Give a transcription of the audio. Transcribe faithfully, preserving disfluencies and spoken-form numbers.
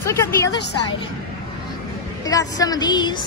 Look at the other side. They got some of these.